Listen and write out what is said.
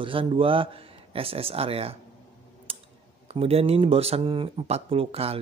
Barusan 2 SSR ya. Kemudian ini barusan 40 kali.